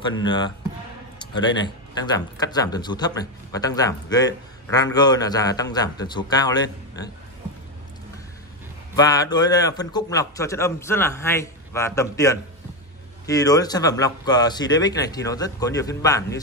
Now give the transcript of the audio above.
Phần ở đây này, tăng giảm cắt giảm tần số thấp này và tăng giảm Ranger là tăng giảm tần số cao lên. Đấy. Và đối với đây là phân khúc lọc cho chất âm rất là hay và tầm tiền. Thì đối với sản phẩm lọc CDX này thì nó rất có nhiều phiên bản như.